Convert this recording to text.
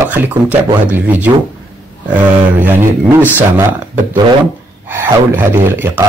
خليكم تتابعوا هذا الفيديو يعني من السماء بالدرون حول هذه الإقامة.